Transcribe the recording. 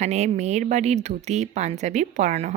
এখানে মেয়ের বাড়ির ধুতি পাঞ্জাবি পরানো।